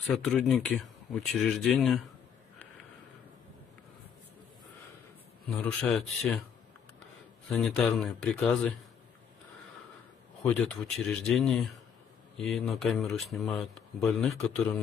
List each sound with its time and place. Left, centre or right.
0.0 s speech: centre
5.5 s speech: centre
7.4 s speech: centre
10.4 s speech: centre